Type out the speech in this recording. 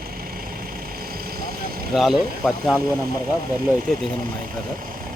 డ్రాలో 14వ నెంబర్గా బరిలో అయితే దిగనున్నాయి బ్రదర్.